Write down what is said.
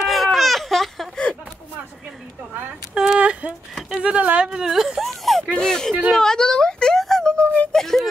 Baka pumasok yan dito, ha? Is it alive? No, I don't know where it is. I don't know where it is.